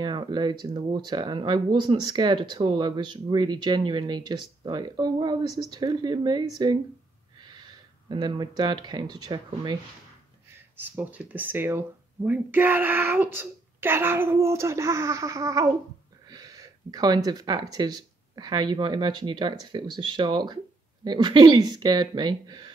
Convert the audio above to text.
Out loads in the water, and I wasn't scared at all. I was really genuinely just like, oh wow, this is totally amazing. And then my dad came to check on me, spotted the seal, went, get out, get out of the water now! And kind of acted how you might imagine you'd act if it was a shark. It really scared me.